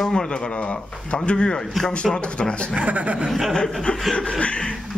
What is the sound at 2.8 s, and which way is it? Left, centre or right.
Speech, right.